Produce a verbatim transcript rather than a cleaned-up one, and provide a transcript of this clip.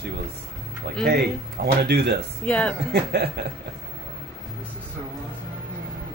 She was like, mm-hmm. hey, I want to do this. Yep. This is so awesome.